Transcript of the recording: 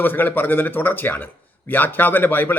ദിവസങ്ങളിൽ പറഞ്ഞതിന്റെ തുടർച്ചയാണ്. വ്യാഖ്യാതന്റെ ബൈബിൾ.